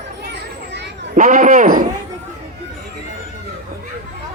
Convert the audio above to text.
Bangladesh.